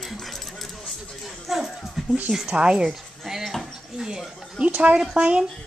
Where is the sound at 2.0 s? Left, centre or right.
Centre.